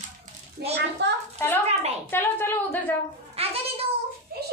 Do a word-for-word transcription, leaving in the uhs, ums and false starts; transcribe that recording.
आपको चलो चलो चलो उधर जाओ। आजा दीदू।